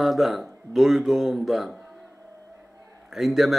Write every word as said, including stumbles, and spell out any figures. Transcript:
Duyduğumda, indema.